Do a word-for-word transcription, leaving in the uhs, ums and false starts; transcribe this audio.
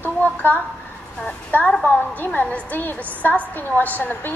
To, ka darba un ģimenes dzīves saskaņošana.